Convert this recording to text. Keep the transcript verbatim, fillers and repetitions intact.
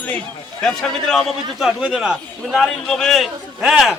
ব্যবসার ভিতরে অপবিত্রতা ঢুকে দে না তুমি নারীর লোভে, হ্যাঁ।